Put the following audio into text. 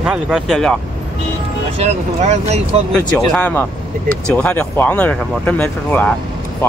你看里边馅料，是韭菜吗？韭菜这黄的是什么？我真没吃出来。黄。